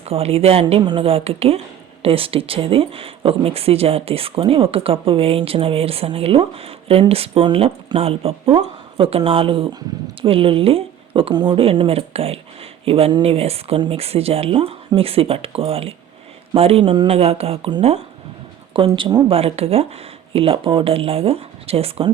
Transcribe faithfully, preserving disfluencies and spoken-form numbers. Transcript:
ఇదే అండి మునగాకుకి టేస్ట్ ఇచ్చేది. ఒక మిక్సీ జార్ తీసుకొని ఒక కప్పు వేయించిన వేరుశనగలు, రెండు స్పూన్ల పుట్నాల పప్పు, ఒక నాలుగు వెల్లుల్లి, ఒక మూడు ఎండుమిరపకాయలు, ఇవన్నీ వేసుకొని మిక్సీ జార్లో మిక్సీ పట్టుకోవాలి. మరీ నున్నగా కాకుండా కొంచెము బరకగా ఇలా పౌడర్ లాగా చేసుకొని.